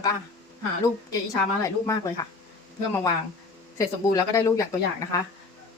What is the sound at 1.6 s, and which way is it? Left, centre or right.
Speech, centre.